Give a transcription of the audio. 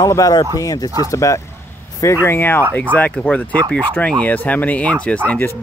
All about RPMs, it's just about figuring out exactly where the tip of your string is, how many inches, and just